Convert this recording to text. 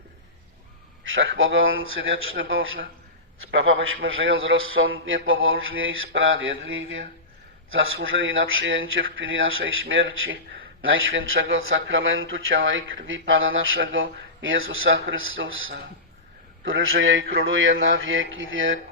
Wszechmogący, wieczny Boże, spraw, abyśmy żyjąc rozsądnie, pobożnie i sprawiedliwie, zasłużyli na przyjęcie w chwili naszej śmierci Najświętszego Sakramentu Ciała i Krwi Pana naszego Jezusa Chrystusa, który żyje i króluje na wieki wieków.